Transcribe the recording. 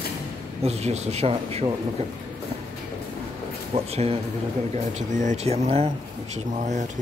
This is just a short look at what's here, because I've got to go to the ATM now, which is my ATM.